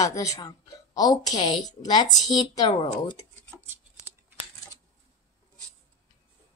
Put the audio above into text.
Out the trunk. Okay, let's hit the road.